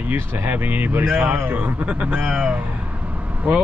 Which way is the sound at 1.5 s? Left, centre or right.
Right.